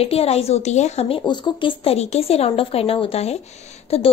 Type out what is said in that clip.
Arise होती है, हमें उसको किस तरीके से राउंड ऑफ करना होता है। तो।